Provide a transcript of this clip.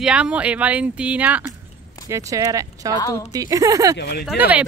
Siamo e Valentina, piacere, ciao a tutti. Dov'è?